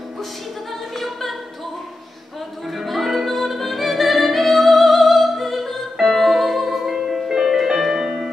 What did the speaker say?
Uscita dal mio petto, a turbar non venite il mio diletto.